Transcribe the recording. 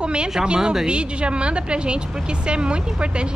Comenta aqui no vídeo, já manda pra gente, porque isso é muito importante.